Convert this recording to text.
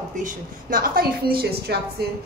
Occupation. Now, after you finish extracting,